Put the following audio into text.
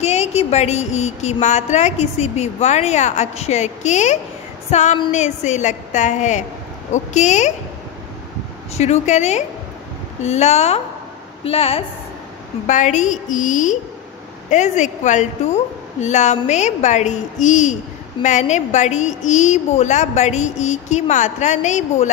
कि बड़ी ई की मात्रा किसी भी वर्ण या अक्षर के सामने से लगता है। ओके, शुरू करें। ल प्लस बड़ी ई is equal to ल में बड़ी ई। मैंने बड़ी ई बोला, बड़ी ई की मात्रा नहीं बोला।